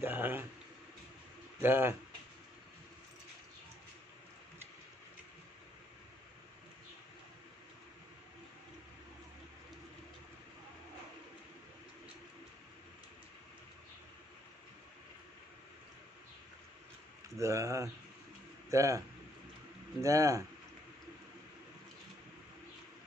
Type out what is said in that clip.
Da. Da. Da. Da. Da.